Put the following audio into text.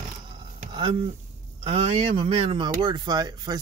I am a man of my word. If I